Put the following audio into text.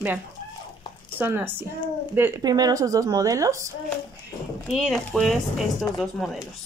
Vean, son así. Primero esos dos modelos y después estos dos modelos.